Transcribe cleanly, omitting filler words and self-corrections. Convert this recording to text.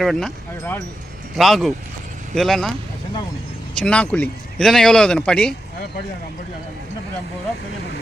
வேணுன்னா ராகு. இதெல்லாம் சின்னாக்குழி. இதெல்லாம் எவ்வளோ ஆகுதுண்ணா படி?